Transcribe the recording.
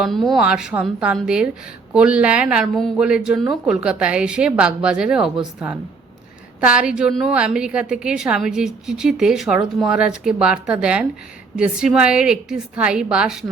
জন্ম আর সন্তানদের কল্যাণ আর মঙ্গলের জন্য কলকাতায় এসে বাগবাজারে অবস্থান। তারই জন্য আমেরিকা থেকে স্বামীজির চিঠিতে শরৎ মহারাজকে বার্তা দেন যে শ্রীমায়ের একটি স্থায়ী বাস।